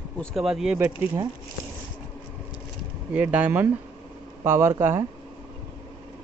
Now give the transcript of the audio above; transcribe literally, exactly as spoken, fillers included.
उसके बाद ये बैटरी है, ये डायमंड पावर का है।